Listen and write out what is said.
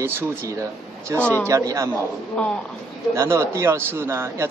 初级的，就是学脚底按摩。哦。然后第二次呢，要。